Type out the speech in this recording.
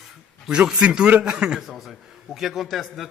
O jogo de cintura. Ou seja, o que acontece na